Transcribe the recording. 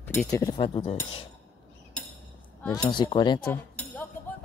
Podia ter gravado das 11h40.